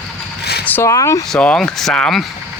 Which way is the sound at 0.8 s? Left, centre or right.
Left.